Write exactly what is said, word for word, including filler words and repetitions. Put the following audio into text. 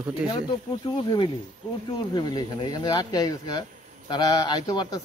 এখানে তো প্রচুর ফ্যামিলি, প্রচুর ফ্যামিলি এখানে এখানে আটকে গেছে, তারা আইতে পারতেছে।